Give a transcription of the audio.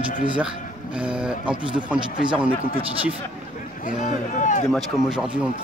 Du plaisir. En plus de prendre du plaisir, on est compétitif. Et des matchs comme aujourd'hui, on